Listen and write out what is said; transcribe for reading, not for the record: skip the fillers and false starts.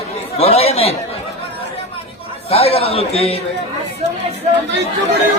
बरोबर आहे का नाही? काय गरज होती?